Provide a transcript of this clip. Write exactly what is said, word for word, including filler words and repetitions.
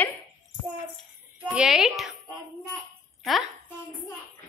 Eight. ಹಾಂ.